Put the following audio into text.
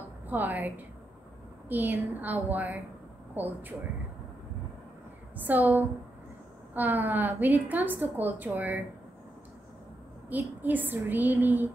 Part in our culture. So, when it comes to culture, it is really